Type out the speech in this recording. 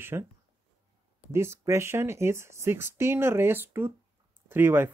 This question is 16 raised to 3 by